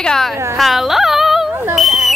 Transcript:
Gaan. Hallo! Hallo.